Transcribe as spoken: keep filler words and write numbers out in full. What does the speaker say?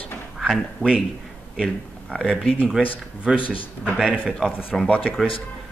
هن weigh ال bleeding risk versus the benefit of the thrombotic risk.